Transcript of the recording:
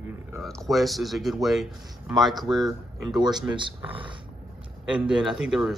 Quest is a good way. MyCareer, endorsements. And then I think there was